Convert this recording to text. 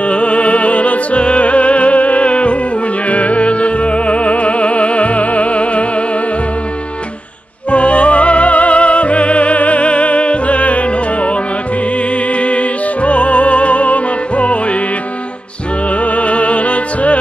Srce u njedra. Pa medenom kišom poji srce.